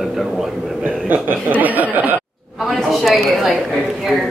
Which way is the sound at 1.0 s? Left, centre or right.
Right.